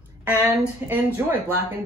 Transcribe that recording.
And enjoy Black and